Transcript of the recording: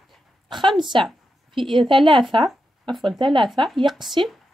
5 في 3، عفوا 3 يقسم.